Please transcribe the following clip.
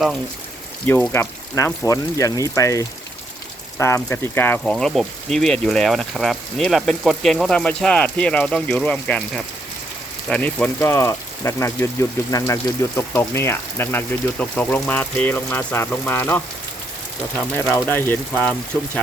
ต้อง อยู่กับน้ำฝนอย่างนี้ไป ตามกติกาของระบบนิเวศอยู่แล้วนะครับ นี่แหละเป็นกฎเกณฑ์ของธรรมชาติที่เราต้องอยู่ร่วมกันครับ ตอนนี้ฝนก็หนักๆหยุดหยุดหยุดหนักๆหยุดหยุดตกตกเนี่ยหนักๆหยุดหยุดตกตกลงมาเทลงมาสาดลงมาเนาะ ก็ทำให้เราได้เห็นความชุ่มฉ่ำ